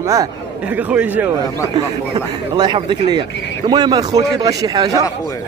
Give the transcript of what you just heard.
معاه ياك أخويا جواد، الله يحفظك ليا. المهم الخوت اللي بغى شي حاجة.